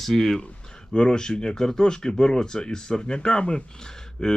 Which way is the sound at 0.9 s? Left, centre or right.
Left.